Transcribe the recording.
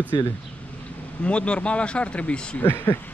Țele. În mod normal așa ar trebui să fie.